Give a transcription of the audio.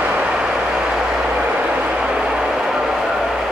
(no speech)